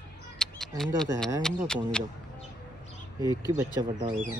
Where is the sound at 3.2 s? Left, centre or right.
Centre.